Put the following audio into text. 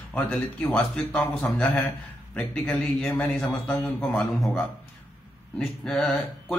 और दलित की वास्तविकताओं को समझा है प्रैक्टिकली, ये मैं नहीं समझता हूँ कि उनको मालूम होगा। कुल।